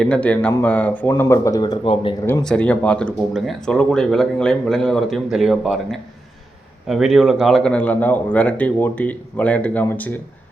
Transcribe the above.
என்ன நம்ம phone number பதிவிட்டிருக்கோம் அப்படிங்கிறதையும் சரியாக பார்த்துட்டு கூப்பிடுங்க. சொல்லக்கூடிய விளக்கங்களையும் விலை நிலவரத்தையும் தெளிவாக பாருங்கள். வீடியோவில் காலக்கணக்கில் இருந்தால் விரட்டி ஓட்டி விளையாட்டு காமிச்சு.